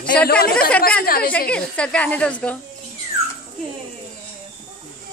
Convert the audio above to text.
Sir पे आने दो, सर पे आने दो, शकील, सर पे आने दो उसको।